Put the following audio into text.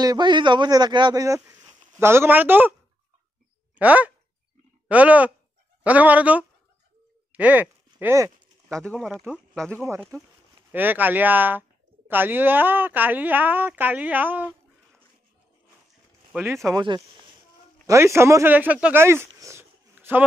भाई, समोसे रख रहा था इधर। दादू को मारा तू? हाँ, हेलो, दादू को मारा तू? ए ए, दादू को मारा तू? दादू को मारा तू? ए कालिया कालिया कालिया कालिया। बोली समोसे गाइस, समोसे देख सकते हो गाइस।